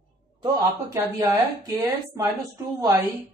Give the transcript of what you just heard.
तो आपको क्या दिया है, kx minus 2y।